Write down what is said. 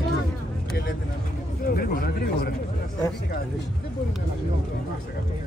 Και λέτε να μην Γρήγορα, γρήγορα. Δεν μπορεί να.